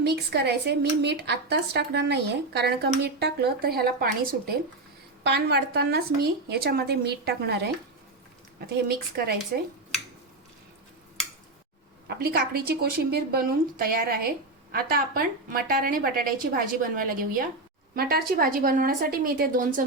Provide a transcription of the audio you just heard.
Mix करायचे. मी मीठ आत्ताच टाकणार नाही आहे, कारण का मीठ टाकलं तर ह्याला पाणी सुटेल. पान वाढतानाच मी याच्यामध्ये मीठ टाकणार आहे. आता हे मिक्स करायचे. आपली काकडीची कोशिंबीर बनवून तयार आहे. आता आपण मटार आणि बटाट्याची भाजी बनवायला घेऊया. मटारची भाजी बनवण्यासाठी मी इथे 2 चमचे.